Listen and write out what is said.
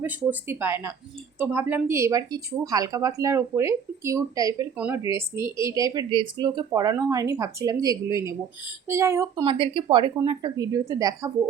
স্বস্তি পায় না। তো ভাবলাম যে এবার কিছু হালকা পাতলার ওপরে একটু কিউট টাইপের কোনো ড্রেস নিই। এই টাইপের ড্রেসগুলো ওকে পরানো হয়নি, ভাবছিলাম যে এগুলোই নেবো। তো যাই হোক, তোমাদেরকে পরে কোনো একটা ভিডিওতে দেখাবো।